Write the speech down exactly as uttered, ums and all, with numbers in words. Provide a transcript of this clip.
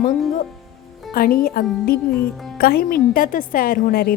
खमंग आणि अगदी काही मिनिटातच तयार होणारी.